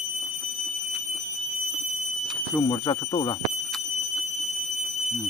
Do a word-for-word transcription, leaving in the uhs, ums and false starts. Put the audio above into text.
Chu morcha chu to la.